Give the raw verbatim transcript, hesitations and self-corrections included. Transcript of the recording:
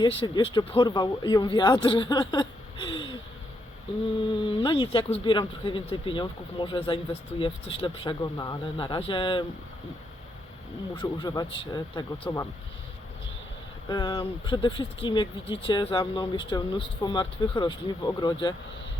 Jesień jeszcze porwał ją wiatr. Mm, No nic, jak uzbieram trochę więcej pieniążków, może zainwestuję w coś lepszego, no ale na razie muszę używać e, tego, co mam. Przede wszystkim, jak widzicie, za mną jeszcze mnóstwo martwych roślin w ogrodzie.